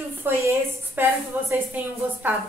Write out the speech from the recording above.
Foi esse, espero que vocês tenham gostado.